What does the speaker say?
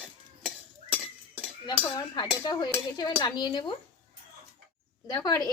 দেখো আমার ভাজাটা হয়ে গেছে, এবার নামিয়ে নেব। দেখো আর।